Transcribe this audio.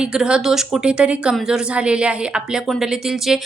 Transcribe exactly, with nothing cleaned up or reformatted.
ग्रहदोष कुठेतरी कमजोर झालेले आहे. आपल्या कुंडलीतील जे.